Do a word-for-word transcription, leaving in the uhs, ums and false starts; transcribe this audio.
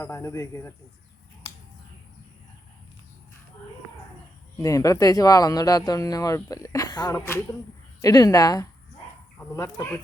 നടാൻ ഉപയോഗിക്കുക കട്ടിങ്സ്. ഇതിന് പ്രത്യേകിച്ച് വളമൊന്നും ഇടാത്തോണ്ട് കുഴപ്പമില്ല. ചാണപ്പൊടി ഇട്ടിട്ടുണ്ട്. ഇടണ്ടാ? അന്ന് നട്ടപ്പോ.